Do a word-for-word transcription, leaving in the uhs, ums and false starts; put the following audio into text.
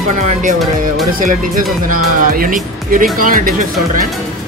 பண்ண வேண்டிய ஒரு ஒரு சில டிஷ்ஷஸ் வந்து நான் யூனிக் யூனிக்கான டிஷ்ஷஸ் சொல்கிறேன்.